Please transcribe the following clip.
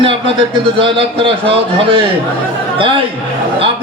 আপনাদের কিন্তু জয়লাভ করা সহজ হবে। তাই।